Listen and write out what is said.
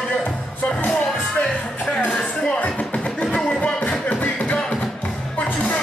So if you want to stand for KRS-One, you doing what couldn't be done. But you